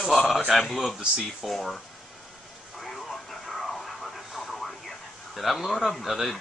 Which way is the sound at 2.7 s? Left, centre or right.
Centre.